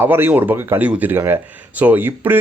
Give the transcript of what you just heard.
அவரையும் ஒரு பக்கம் கழுவி ஊற்றிருக்காங்க. ஸோ இப்படி.